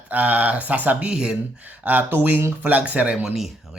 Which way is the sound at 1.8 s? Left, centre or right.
Right.